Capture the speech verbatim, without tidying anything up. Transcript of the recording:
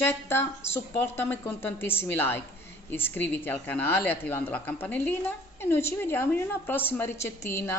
Ricetta, supportami con tantissimi like, iscriviti al canale attivando la campanellina e noi ci vediamo in una prossima ricettina.